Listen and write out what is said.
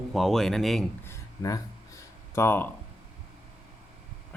หัวเว่ยนั่นเองนะ ก็